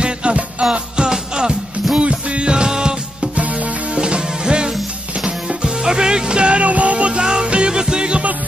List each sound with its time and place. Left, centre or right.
0.0 s music: right
0.7 s music: right
2.0 s music: right
2.5 s music: right
3.3 s music: right
3.9 s music: right
5.8 s music: right
6.6 s music: right
7.2 s music: right
7.4 s music: right
7.7 s music: right